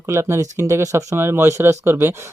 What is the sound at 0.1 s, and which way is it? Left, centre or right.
Speech, right.